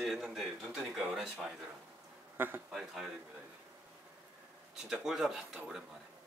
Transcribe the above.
했는데 눈 뜨니까 11시 반이더라고. 빨리 가야 됩니다 이제. 진짜 꿀잠 잤다 오랜만에.